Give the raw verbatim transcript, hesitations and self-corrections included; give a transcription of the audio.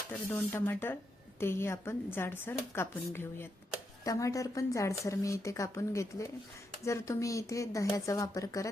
तर दोन टमाटर तेही आपण जाडसर कापून घेऊयात. टमाटर पण जाडसर मी इथे कापून घेतले. जर तुम्ही इथे दह्याचा वापर करत.